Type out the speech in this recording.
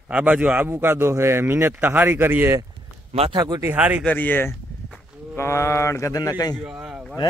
આ બાજુ આબુ કાદો હે. મહેનત તો હારી કરીએ, માથાકૂટી હારી કરીએ, પણ ગદના કઈ. હે?